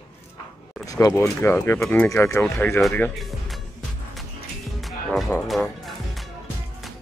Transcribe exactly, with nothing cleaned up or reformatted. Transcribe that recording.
उसका बोल के आगे पता नहीं क्या क्या उठाई जा रही है। हाँ हाँ हाँ।